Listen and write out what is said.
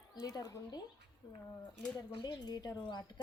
Litre Gundi litre అటుక.